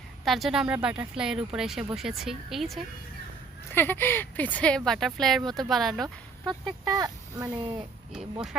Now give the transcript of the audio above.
তার জন্য আমরা বাটারফ্লাইয়ের উপরে এসে বসেছি। এই যে পিছে বাটারফ্লাইয়ের মতো বানানো প্রত্যেকটা মানে বসার।